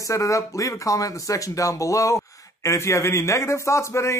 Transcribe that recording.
Set it up, leave a comment in the section down below. And if you have any negative thoughts about any